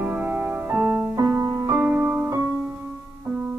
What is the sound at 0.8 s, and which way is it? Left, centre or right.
Music, right.